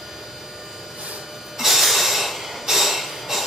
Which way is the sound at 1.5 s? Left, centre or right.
Centre.